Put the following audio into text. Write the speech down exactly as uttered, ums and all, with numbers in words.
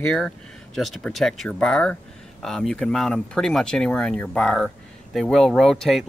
Here, just to protect your bar. Um, you can mount them pretty much anywhere on your bar. They will rotate.